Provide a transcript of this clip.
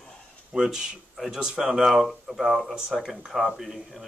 which I just found out about a second copy in